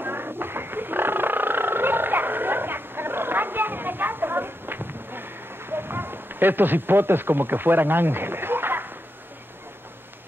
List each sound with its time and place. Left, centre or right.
0.0 s fowl: right